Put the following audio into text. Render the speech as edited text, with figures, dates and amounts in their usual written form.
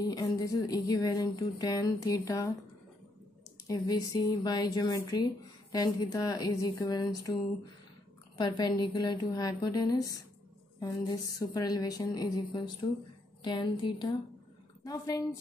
And this is equivalent to tan theta. If we see by geometry, tan theta is equivalent to perpendicular to hypotenuse, and this superelevation is equals to tan theta. Now friends,